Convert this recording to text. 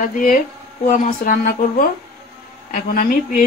দিয়ে পোয়া মাছ রান্না করব। এখন আমি পেঁয়াজ।